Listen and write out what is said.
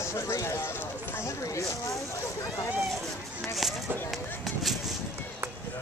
I haven't realized.